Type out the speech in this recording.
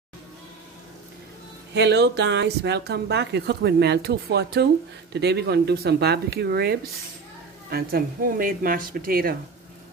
Hello guys, welcome back. You're cooking with Mel 242. Today we're going to do some barbecue ribs and some homemade mashed potato.